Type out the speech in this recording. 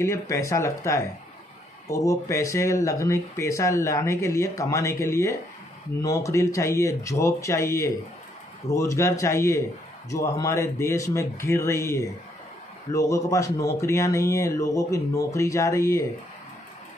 लिए पैसा लगता है और वो पैसा लाने के लिए, कमाने के लिए नौकरी चाहिए, जॉब चाहिए, रोज़गार चाहिए, जो हमारे देश में गिर रही है। लोगों के पास नौकरियां नहीं है, लोगों की नौकरी जा रही है।